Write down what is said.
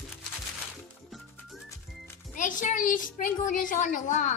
Make sure you sprinkle this on the log.